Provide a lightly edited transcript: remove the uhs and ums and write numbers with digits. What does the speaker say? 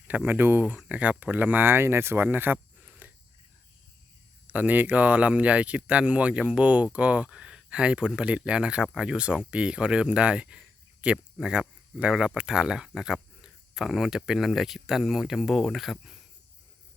ครับมาดูนะครับผลไม้ในสวนนะครับ ตอนนี้ก็ลำไยคิตตันม่วงจัมโบ้ก็ให้ผลผลิตแล้วนะครับ อายุ 2 ปีก็เริ่มได้ เก็บนะครับ แล้วรับประทานแล้วนะครับ ฝั่งโน้นจะเป็นลำไยคิตตันม่วงจัมโบ้นะครับ